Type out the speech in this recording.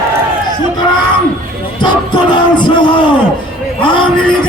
সুতরাং 14 দল সহ আওয়ামী লীগ।